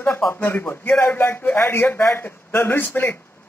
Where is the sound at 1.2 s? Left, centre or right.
Left.